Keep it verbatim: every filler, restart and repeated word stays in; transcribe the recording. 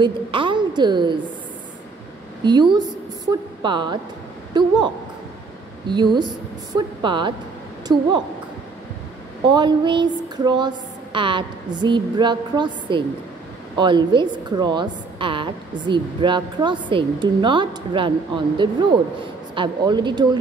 With elders. Use footpath to walk. Use footpath to walk. Always cross at zebra crossing. Always cross at zebra crossing. Do not run on the road. I've already told